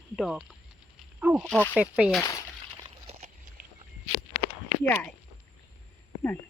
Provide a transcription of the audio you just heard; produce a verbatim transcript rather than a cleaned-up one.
ดอก เอ้า ออกแปลกๆใหญ่ นั่น